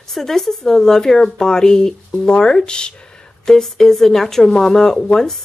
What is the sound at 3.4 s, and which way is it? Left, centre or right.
Speech, centre.